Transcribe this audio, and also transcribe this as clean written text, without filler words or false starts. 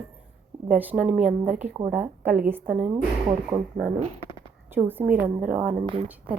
దర్శనాన్ని మీ అందరికీ కూడా కలిగిస్తానని కోరుకుంటున్నాను. చూసి మీరందరూ ఆనందించి.